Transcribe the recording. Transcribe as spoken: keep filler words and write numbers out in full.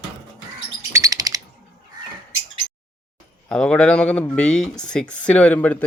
അതുകൂടെ നമുക്കൊന്ന് ബി സിക്സിൽ വരുമ്പോഴത്തേക്ക്.